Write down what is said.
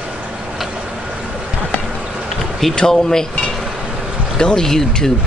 He told me, go to YouTube.